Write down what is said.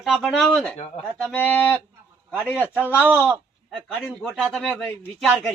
ગોટા બનાવો ને તો તમે કાઢી અસલ લાવો, એ કાઢીને ગોટા તમે વિચાર કરી.